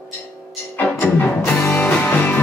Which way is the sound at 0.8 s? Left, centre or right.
Left.